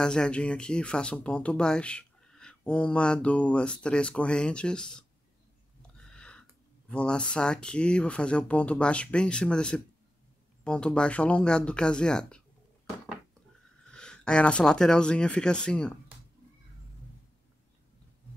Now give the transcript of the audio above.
Caseadinho aqui, faço um ponto baixo. Uma, duas, três correntes. Vou laçar aqui, vou fazer o ponto baixo bem em cima desse ponto baixo alongado do caseado. Aí a nossa lateralzinha fica assim, ó.